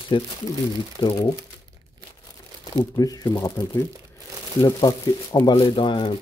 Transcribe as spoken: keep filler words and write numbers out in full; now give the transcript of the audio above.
sept, dix-huit euros ou plus, je me rappelle plus. Le paquet emballé dans un